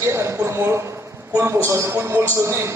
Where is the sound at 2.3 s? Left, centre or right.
Right.